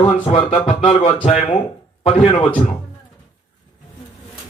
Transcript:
యోహాను సువార్త 14వ అధ్యాయము 15వ వచనం.